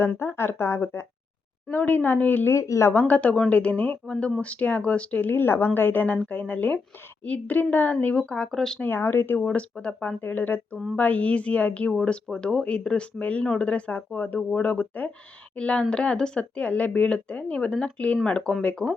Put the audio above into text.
ಅಂತ ಅರ್ಥ ಆಗುತ್ತೆ. ನೋಡಿ, ನಾನು ಇಲ್ಲಿ ಲವಂಗ ತೊಗೊಂಡಿದ್ದೀನಿ. ಒಂದು ಮುಷ್ಟಿ ಆಗುವಷ್ಟು ಇಲ್ಲಿ ಲವಂಗ ಇದೆ ನನ್ನ ಕೈನಲ್ಲಿ. ಇದರಿಂದ ನೀವು ಕಾಕ್ರೋಚ್ನ ಯಾವ ರೀತಿ ಓಡಿಸ್ಬೋದಪ್ಪ ಅಂತ ಹೇಳಿದ್ರೆ ತುಂಬ ಈಸಿಯಾಗಿ ಓಡಿಸ್ಬೋದು. ಇದ್ರ ಸ್ಮೆಲ್ ನೋಡಿದ್ರೆ ಸಾಕು, ಅದು ಓಡೋಗುತ್ತೆ. ಇಲ್ಲ ಅಂದರೆ ಅದು ಸತ್ತಿ ಅಲ್ಲೇ ಬೀಳುತ್ತೆ. ನೀವು ಅದನ್ನು ಕ್ಲೀನ್ ಮಾಡ್ಕೊಬೇಕು.